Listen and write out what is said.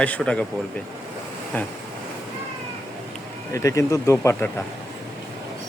2200 টাকা পড়বে। হ্যাঁ, এটা কিন্তু দোপাট্টাটা।